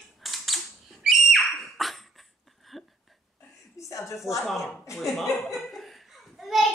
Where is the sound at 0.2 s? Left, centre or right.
Centre.